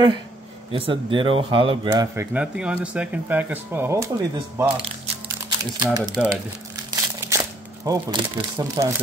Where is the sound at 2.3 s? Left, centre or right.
Centre.